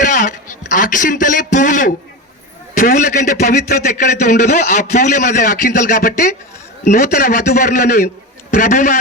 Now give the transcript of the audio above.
అక్షింతలే పువ్వులు, పువ్వుల కంటే పవిత్రత ఎక్కడైతే ఉండదో ఆ పువ్వులే మన దగ్గర అక్షింతలు. కాబట్టి నూతన వధువరులని ప్రభు.